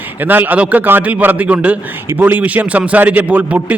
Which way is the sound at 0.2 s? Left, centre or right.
Right.